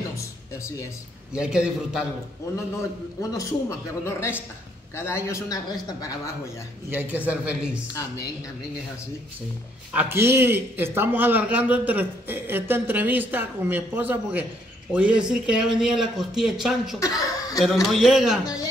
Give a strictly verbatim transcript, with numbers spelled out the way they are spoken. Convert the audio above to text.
Así es. Y hay que disfrutarlo. Uno, no, uno suma, pero no resta. Cada año es una resta para abajo ya. Y hay que ser feliz. Amén, amén, es así. Sí. Aquí estamos alargando entre, esta entrevista con mi esposa porque oí decir que ya venía la costilla de chancho, pero no llega.